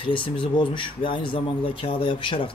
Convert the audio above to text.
Presimizi bozmuş ve aynı zamanda da kağıda yapışarak.